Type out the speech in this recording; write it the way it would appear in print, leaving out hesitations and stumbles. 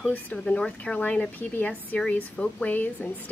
Host of the North Carolina PBS series Folkways and